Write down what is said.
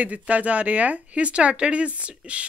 دتا جا رہیا ہے۔ He started his.